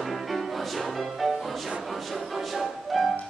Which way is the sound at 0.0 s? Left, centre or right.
Centre.